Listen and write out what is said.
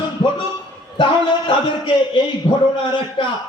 ঘটুক, তাহলে তাদেরকে এই ঘটনার একটা।